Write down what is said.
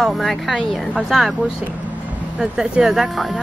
我们来看一眼，好像还不行。那再接着再烤一下。